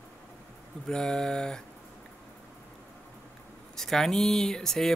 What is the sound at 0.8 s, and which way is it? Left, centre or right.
Speech, centre.